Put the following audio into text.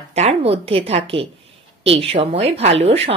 তার মধ্যে থাকে। এই সময় ভালো।